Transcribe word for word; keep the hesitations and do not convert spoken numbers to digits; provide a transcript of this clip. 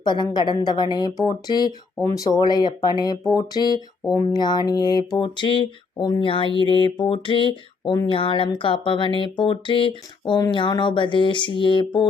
பதங்கடந்தவனே போற்றி. ஓம் சோலையப்பனே போற்றி. ஓம் ஞானியே போற்றி. ஓம் ஞாயிறே போற்றி. ஓம் ஞாலம் காப்பவனே போற்றி. ஓம் ஞானோபதேசியே போ.